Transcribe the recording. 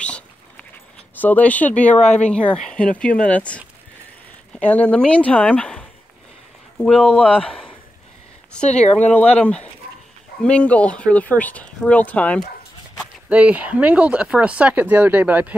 So they should be arriving here in a few minutes. And in the meantime, we'll sit here. I'm going to let them mingle for the first real time. They mingled for a second the other day, but I